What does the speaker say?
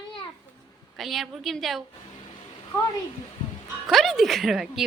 કલ્યાણપુર કેમ જાવ? ખરીદી કરવા.